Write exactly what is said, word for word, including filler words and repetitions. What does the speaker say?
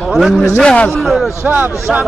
وان ليها الشعب الشعب.